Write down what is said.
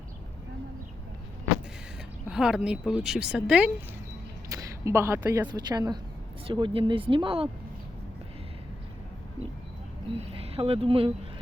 Гарний получився день. Багато я, звичайно, сьогодні не знімала. Але думаю,